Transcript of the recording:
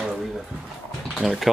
Got a